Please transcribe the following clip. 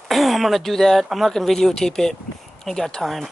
I'm going to do that. I'm not going to videotape it. I ain't got time.